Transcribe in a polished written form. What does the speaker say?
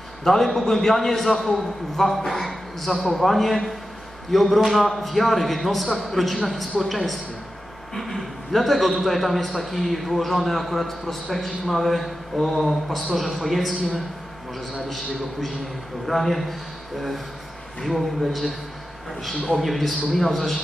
Dalej pogłębianie, zachowanie i obrona wiary w jednostkach, rodzinach i społeczeństwie. Dlatego tutaj tam jest taki wyłożony akurat prospekcik mały o pastorze Chojeckim. Może znaleźliście go później w programie. Miło mi będzie, jeśli o mnie będzie wspominał coś.